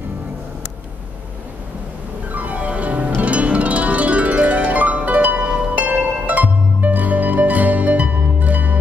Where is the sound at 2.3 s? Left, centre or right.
Right.